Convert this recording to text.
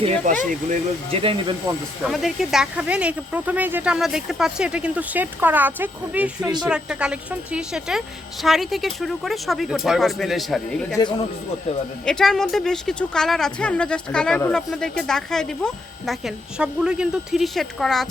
পাশে এগুলো এগুলো যেটাই নেবেন 50 টাকা। আমাদেরকে দেখাবেন। প্রথমে যেটা আমরা দেখতে পাচ্ছি, এটা কিন্তু সেট করা আছে, খুবই সুন্দর একটা কালেকশন, থ্রি সেটের শাড়ি থেকে শুরু করে সবই করতে পারবেন। শাড়ি, এগুলো যে কোনো কিছু করতে পারবেন। এটার মধ্যে বেশ কিছু কালার আছে, আমরা জাস্ট কালারগুলো আপনাদেরকে দেখায় দিব। দেখেন সবগুলোই কিন্তু থ্রি সেট করা আছে।